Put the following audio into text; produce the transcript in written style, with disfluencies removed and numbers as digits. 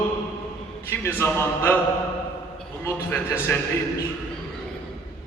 Kimi zaman da umut ve tesellidir.